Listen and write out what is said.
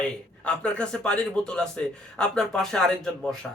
আপনার কাছে পানির বোতল আছে, আপনার পাশে আরেকজন বসা।